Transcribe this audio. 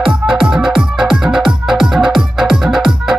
(no speech)